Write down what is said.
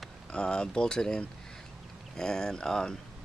bolted in, and